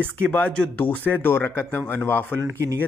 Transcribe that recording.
इसके बाद जो दूसरे 2 रकत नवाफिल उनकी नीयत।